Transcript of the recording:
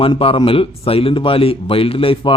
Parammal, silent Valley wild life.